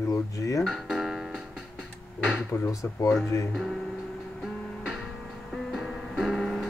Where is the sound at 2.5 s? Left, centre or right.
Left.